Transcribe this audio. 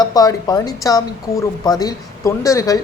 எடப்பாடி பழனிசாமி கூறும் பதில் தொண்டர்கள்.